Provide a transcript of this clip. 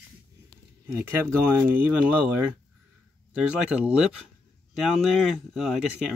And it kept going even lower. There's like a lip down there. Oh, I guess you can't.